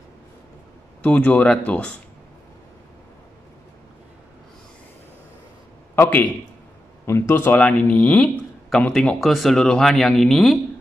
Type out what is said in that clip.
700. Okey, untuk soalan ini, kamu tengok keseluruhan yang ini.